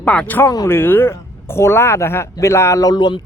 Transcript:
ปากช่องหรือโคราชนะฮะเวลาเรารวม